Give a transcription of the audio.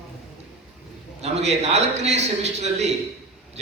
ನಮಗೆ ನಾಲ್ಕನೇ ಸೆಮಿಸ್ಟ್ರಲ್ಲಿ.